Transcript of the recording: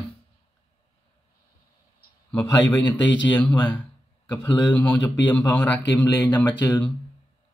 20វិនាទីជាងបាទកភ្លើងផងជពីមផងរ៉ាគីមលេងតែមួយជើង។